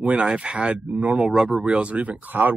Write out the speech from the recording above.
When I've had normal rubber wheels or even cloud